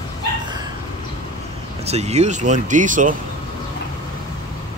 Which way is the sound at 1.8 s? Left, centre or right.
Right.